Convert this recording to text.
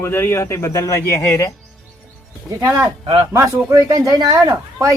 ગોદડીઓ હતી બદલવા ગયા હે રે. જેઠાલાલ. હા. મારો છોકરો એકન જઈને આવ્યો ને.